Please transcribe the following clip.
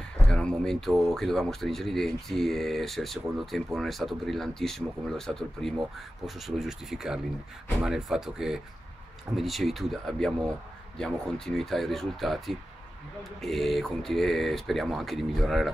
Era un momento che dovevamo stringere i denti e se il secondo tempo non è stato brillantissimo come lo è stato il primo, posso solo giustificarli. Rimane il fatto che, come dicevi tu, diamo continuità ai risultati e speriamo anche di migliorare la